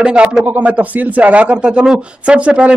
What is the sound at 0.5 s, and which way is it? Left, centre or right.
Speech, right.